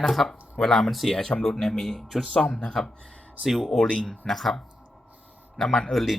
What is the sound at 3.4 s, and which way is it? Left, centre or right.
Speech, centre.